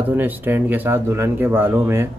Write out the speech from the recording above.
Stand के साथ दुल्हन के बालों में।